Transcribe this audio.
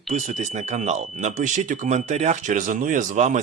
Підписуйтесь на канал, напишіть у коментарях, чи резонує з вами.